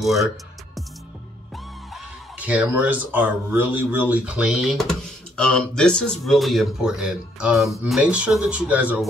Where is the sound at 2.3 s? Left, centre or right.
Centre.